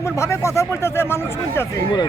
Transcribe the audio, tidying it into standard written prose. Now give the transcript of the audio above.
ভাবে কথা বলতেছে, মানুষ শুনতেছে।